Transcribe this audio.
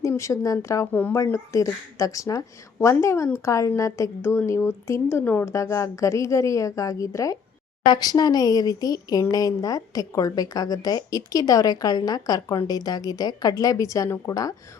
ನಿಮಿಷದ ನಂತರ ಹೊಂಬಣ್ಣಕ್ಕೆ ತಿರುಗಿದ ತಕ್ಷಣ ಒಂದೇ ಒಂದು ಕಾಳನ್ನ ತೆಗೆದು ನೀವು ತಿಂದು ನೋಡಿದಾಗ ಗರಿ ಗರಿಯಾಗಿದ್ದರೆ ತಕ್ಷಣವೇ ಈ ರೀತಿ ಎಣ್ಣೆಯಿಂದ ತೆಕ್ಕೊಳ್ಬೇಕಾಗುತ್ತೆ. ಇದ್ಕಿದ್ದ ಅವರೆಕಾಳನ್ನ ಕರ್ಕೊಂಡಿದ್ದಾಗಿದೆ. ಕಡಲೆ ಬೀಜನೂ ಕೂಡ.